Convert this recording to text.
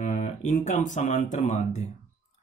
इनका समांतर माध्य।